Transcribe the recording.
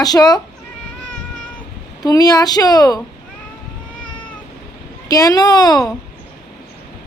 আসো, তুমি আসো। কেন?